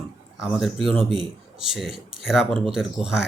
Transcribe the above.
আমাদের প্রিয় নবী সে হেরা পর্বতের গুহায়।